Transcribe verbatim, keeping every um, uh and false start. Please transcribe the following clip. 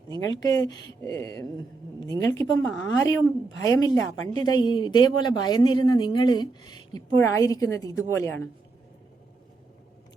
നിങ്ങൾക്ക് നിങ്ങൾക്കിപ്പം ആരെയും ഭയമില്ല. പണ്ടിത ഇതേപോലെ ഭയന്നിരുന്ന നിങ്ങൾ ഇപ്പോഴായിരിക്കുന്നത് ഇതുപോലെയാണ്.